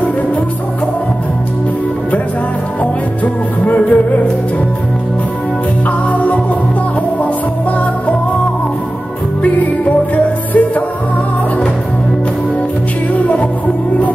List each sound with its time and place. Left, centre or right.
3.6 s music: left
5.9 s music: left
9.4 s music: left